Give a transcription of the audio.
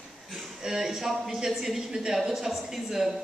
Ich habe mich jetzt hier nicht mit der Wirtschaftskrise